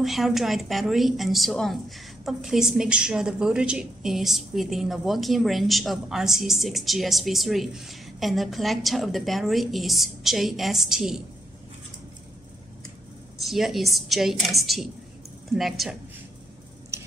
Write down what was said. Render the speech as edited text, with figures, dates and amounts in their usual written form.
Hydride battery, and so on. But please make sure the voltage is within the working range of RC6GSV3 and the collector of the battery is JST. Here is JST connector.